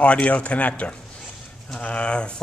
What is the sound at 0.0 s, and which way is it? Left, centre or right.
Speech, left.